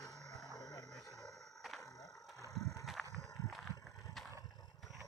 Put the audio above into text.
మనం భూమి అమ్మేసింది.